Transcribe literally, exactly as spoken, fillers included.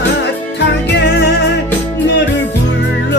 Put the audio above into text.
애타게 너를 불러.